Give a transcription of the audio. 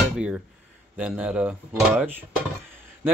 Heavier than that Lodge.